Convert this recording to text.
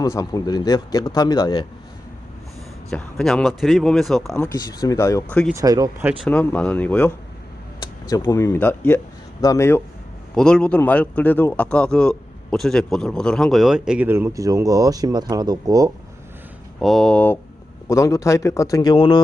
상품들인데요. 깨끗합니다. 예. 자, 그냥 막 테레비 보면서 까먹기 쉽습니다. 요 크기 차이로 8,000원, 만원이고요. 정품입니다. 예. 그 다음에 요 보들보들 말 그래도 아까 그 5,000원짜리 보들보들한 거요. 애기들 먹기 좋은 거 신맛 하나도 없고, 고당도 타입팩 같은 경우는.